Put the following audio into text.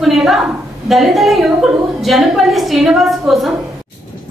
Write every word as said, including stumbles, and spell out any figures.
దళితుల యువకుడు జనుపల్లి శ్రీనివాస్ కోసం.